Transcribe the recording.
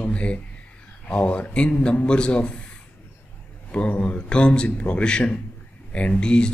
है और n numbers of terms in progression and d is।